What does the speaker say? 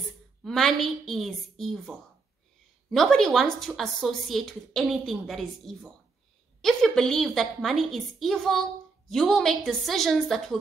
Money is evil. Nobody wants to associate with anything that is evil. If you believe that money is evil, you will make decisions that will